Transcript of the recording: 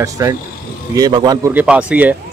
Restaurant ये भगवानपुर के पास ही है।